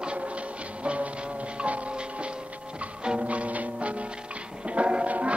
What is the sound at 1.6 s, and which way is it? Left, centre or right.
Music, right.